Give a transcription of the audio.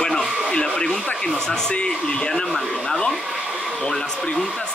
Bueno, y la pregunta que nos hace Liliana Maldonado, o las preguntas